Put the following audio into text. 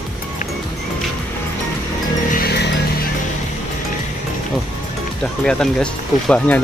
Oh, udah kelihatan guys kubahnya.